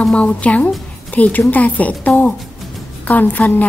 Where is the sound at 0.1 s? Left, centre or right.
Centre.